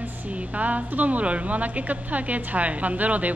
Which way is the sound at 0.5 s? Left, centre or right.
Right.